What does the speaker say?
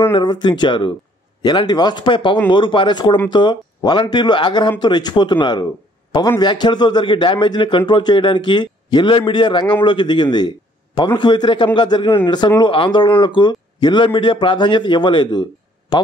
నిర్వర్తించారు. ఎలాంటి వ్యవస్థపై పవన్ నోరు పారేసుకోవడంతో వాలంటీర్లు ఆగ్రహంతో రెచ్చిపోతున్నారు. పవన్ వ్యాఖ్యలతో జరిగే డ్యామేజీని కంట్రోల్ చేయడానికి ఎల్లో మీడియా రంగంలోకి దిగింది. పవన్కు వ్యతిరేకంగా జరిగిన నిరసనలు, ఆందోళనలకు ఎల్లో మీడియా ప్రాధాన్యత ఇవ్వలేదు.